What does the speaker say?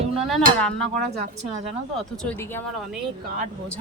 উনানে না রান্না করা যাচ্ছে না জানো তো, অথচ ওইদিকে আমার অনেক কাঠ বোঝা।